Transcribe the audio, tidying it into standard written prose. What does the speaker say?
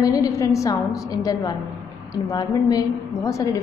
Many different sounds in the environment. Environment में बहुत सारे।